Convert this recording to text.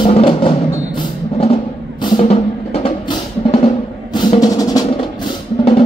(no speech)